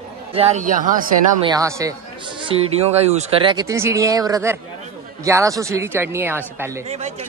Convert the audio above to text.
यार यहाँ से ना, मैं यहाँ से सीढ़ियों का यूज कर रहा है। कितनी सीढ़ियाँ हैं ब्रदर? 1100 सीढ़ी चढ़नी है यहाँ से पहले।